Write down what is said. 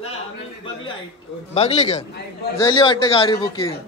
बघली का? जली वाटते गाडी बुकिंग.